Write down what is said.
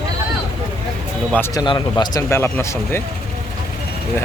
Bus stand, Narayanpur bus stand, bell আপনার সঙ্গে।